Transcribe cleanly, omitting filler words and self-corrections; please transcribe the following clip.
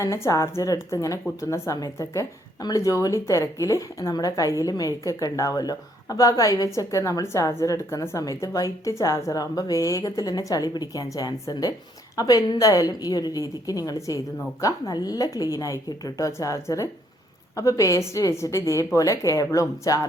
തന്നെ ചാർജർ എടുത്ത് ഇങ്ങനെ കുത്തുന്ന സമയത്തൊക്കെ നമ്മൾ ജോലി തിരക്കിൽ നമ്മുടെ കയ്യിൽ മെഴുക്കൊക്കെ ഉണ്ടാവുമല്ലോ. അപ്പോൾ ആ കൈവച്ചൊക്കെ നമ്മൾ ചാർജർ എടുക്കുന്ന സമയത്ത് വൈറ്റ് ചാർജർ ആകുമ്പോൾ വേഗത്തിൽ തന്നെ ചളി പിടിക്കാൻ ചാൻസ് ഉണ്ട്. അപ്പോൾ എന്തായാലും ഈ ഒരു രീതിക്ക് നിങ്ങൾ ചെയ്ത് നോക്കുക, നല്ല ക്ലീനായി കിട്ടും കേട്ടോ ചാർജർ. അപ്പോൾ പേസ്റ്റ് വെച്ചിട്ട് ഇതേപോലെ കേബിളും.